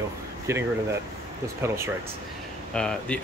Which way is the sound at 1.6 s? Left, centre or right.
Centre.